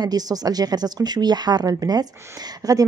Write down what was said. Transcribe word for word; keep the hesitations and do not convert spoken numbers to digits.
عندي sauce algérienne تكون شوية حارة البنات. غادي.